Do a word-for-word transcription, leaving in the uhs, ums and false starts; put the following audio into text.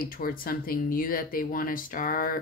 Towards something new that they want to start.